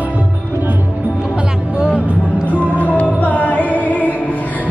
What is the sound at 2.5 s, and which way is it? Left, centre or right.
Music, left.